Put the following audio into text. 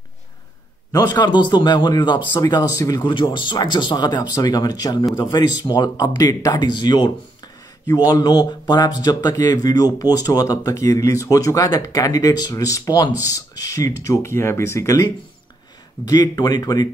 नमस्कार दोस्तों, मैं हूं अनिरुद्ध, आप सभी का सिविल गुरुजी और स्वैग से स्वागत है आप सभी का मेरे चैनल में with a very small update that is your you all know perhaps जब तक ये वीडियो पोस्ट होगा तब तक ये रिलीज हो चुका है that candidates response sheet जो कि है बेसिकली गेट 2022।